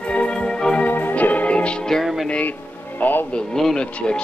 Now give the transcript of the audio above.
To exterminate all the lunatics.